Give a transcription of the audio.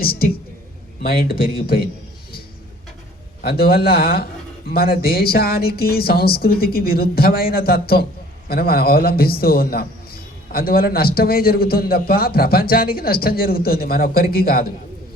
Mind పెరిగిపోయింది. అందువల్ల మన దేశానికి సంస్కృతికి విరుద్ధమైన తత్వం మనం అవలంబిస్తూ ఉన్నాం. అందువల్ల నష్టమే జరుగుతుంది తప్ప ప్రపంచానికి నష్టం జరుగుతుంది, మన ఒక్కరికి కాదు.